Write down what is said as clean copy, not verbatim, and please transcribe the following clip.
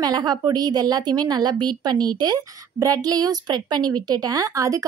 மிளகாய் பொடி இது எல்லாத்தையுமே நல்லா பீட் பண்ணிவிட்டு ப்ரெட்லேயும் ஸ்ப்ரெட் பண்ணி விட்டுட்டேன். அதுக்கு.